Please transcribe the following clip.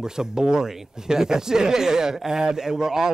We're so boring. Yeah. And we're all